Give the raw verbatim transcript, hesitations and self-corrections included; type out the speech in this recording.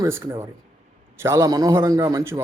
వేసుకునేవారు. చాలా మనోహరంగా మంచి.